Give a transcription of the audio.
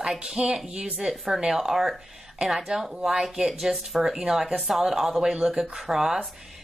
I can't use it for nail art, and I don't like it just for, you know, like a solid all the way look across.